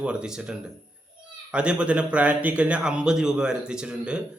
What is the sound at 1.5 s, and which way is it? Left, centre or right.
A man's voice, centre.